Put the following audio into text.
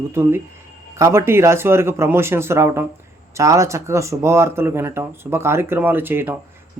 జరుగుతుంది. కాబట్టి ఈ రాశి వారికి ప్రమోషన్స్ రావటం, చాలా చక్కగా శుభవార్తలు వినటం, శుభ కార్యక్రమాలు చేయటం.